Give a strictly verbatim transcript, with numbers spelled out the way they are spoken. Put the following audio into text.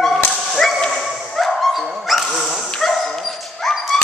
Yeah.